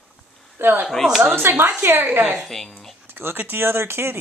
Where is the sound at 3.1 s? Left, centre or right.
Right.